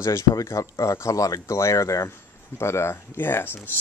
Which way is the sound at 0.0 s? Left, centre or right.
Left.